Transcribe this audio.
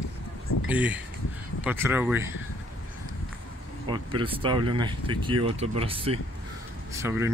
И по травы. Вот представлены такие вот образцы современные.